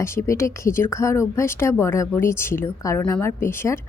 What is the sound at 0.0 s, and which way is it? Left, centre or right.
Speech, centre.